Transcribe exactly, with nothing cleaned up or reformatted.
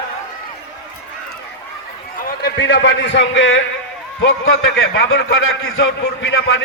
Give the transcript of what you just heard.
আমাদের বিনা পানির সঙ্গে পক্ষ থেকে বাবুরকরা কিশোরপুর বিনা পানি।